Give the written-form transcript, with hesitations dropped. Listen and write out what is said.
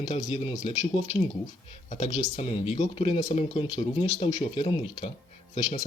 Z jedną z lepszych łowczyń głów, a także z samym Vigo, który na samym końcu również stał się ofiarą Wicka, zaś na